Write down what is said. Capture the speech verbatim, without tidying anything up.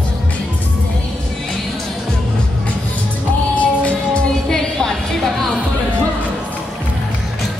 Okay, Pachiba now for the.